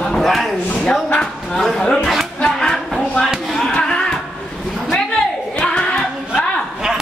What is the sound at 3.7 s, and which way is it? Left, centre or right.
Music, centre.